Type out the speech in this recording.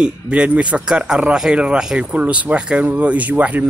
بنادم يتفكر الرحيل الرحيل، كل صباح كانوا يجي واحد.